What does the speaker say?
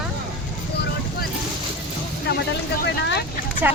టమాటాలు ఇంకా పోయినా.